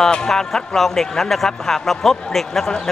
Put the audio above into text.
การคัดกรองเด็กนั้นนะครับหากเราพบเด็ก